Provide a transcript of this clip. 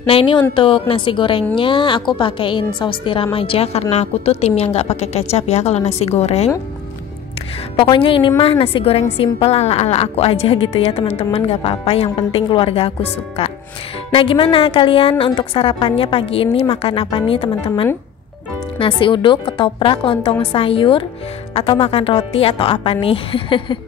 Nah, ini untuk nasi gorengnya aku pakein saus tiram aja karena aku tuh tim yang nggak pakai kecap ya kalau nasi goreng. Pokoknya ini mah nasi goreng simple ala-ala aku aja gitu ya teman-teman, nggak apa-apa, yang penting keluarga aku suka. Nah, gimana kalian untuk sarapannya pagi ini, makan apa nih teman-teman? Nasi uduk, ketoprak, lontong sayur, atau makan roti atau apa nih?